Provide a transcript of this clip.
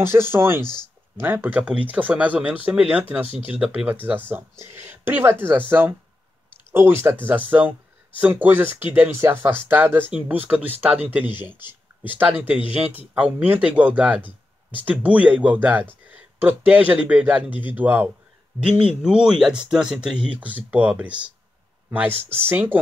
Concessões, né? Porque a política foi mais ou menos semelhante no sentido da privatização. Privatização ou estatização são coisas que devem ser afastadas em busca do Estado inteligente. O Estado inteligente aumenta a igualdade, distribui a igualdade, protege a liberdade individual, diminui a distância entre ricos e pobres, mas sem